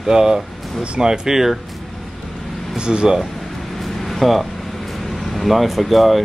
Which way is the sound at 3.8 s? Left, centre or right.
Centre.